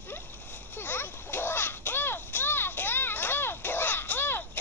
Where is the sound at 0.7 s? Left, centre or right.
Left.